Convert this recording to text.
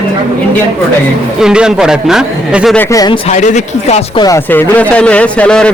Indian product. Indian product না? এই যে দেখেন সাইডে যে কি কাজ করা আছে, এগুলো চাইলে সালোয়ারের।